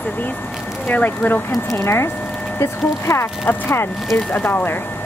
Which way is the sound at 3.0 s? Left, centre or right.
Left.